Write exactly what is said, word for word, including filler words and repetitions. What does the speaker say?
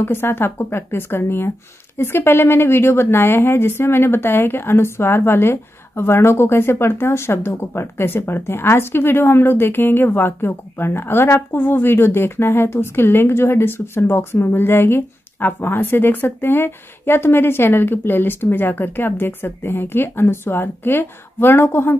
के साथ आपको प्रैक्टिस करनी है। इसके पहले मैंने वीडियो बनाया है जिसमें मैंने बताया है कि अनुस्वार वाले वर्णों को कैसे पढ़ते हैं और शब्दों को पढ़, कैसे पढ़ते हैं। आज की वीडियो हम लोग देखेंगे वाक्यों को पढ़ना। अगर आपको वो वीडियो देखना है तो उसकी लिंक जो है डिस्क्रिप्शन बॉक्स में मिल जाएगी, आप वहां से देख सकते हैं, या तो मेरे चैनल की प्लेलिस्ट में जाकर के आप देख सकते हैं कि अनुस्वार के वर्णों को हम।